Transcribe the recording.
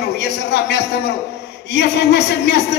እየሰራ የሚያስተምረው፣ እየፈወሰ የሚያስተምረው።